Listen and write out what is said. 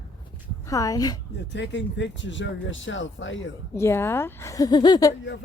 Hi. You're taking pictures of yourself, are you? Yeah. You're